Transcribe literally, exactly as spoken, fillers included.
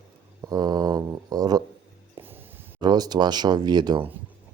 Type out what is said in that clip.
е, рост вашого відео.